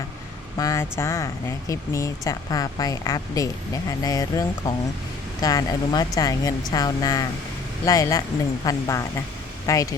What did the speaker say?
มาจ้านะคลิปนี้จะพาไปอัปเดตนะคะในเรื่องของการอนุมัติจ่ายเงินชาวนาไร่ละ 1,000 บาทนะไปถึง